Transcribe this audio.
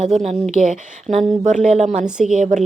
ನನಗೆ ನನ್ಗೆ ಬರಲಿಲ್ಲ, ಮನಸ್ಸಿಗೆ ಬರಲಿಲ್ಲ.